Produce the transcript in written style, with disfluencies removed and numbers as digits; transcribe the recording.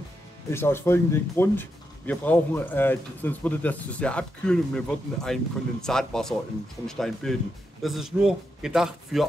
Ist aus folgendem Grund, wir brauchen, sonst würde das zu sehr abkühlen und wir würden ein Kondensatwasser im Schornstein bilden. Das ist nur gedacht für